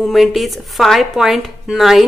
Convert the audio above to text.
Moment is 5.9.